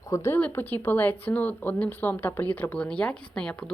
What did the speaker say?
Ходили по тій палетці. Ну, одним словом, та палітра була неякісна, я подумала,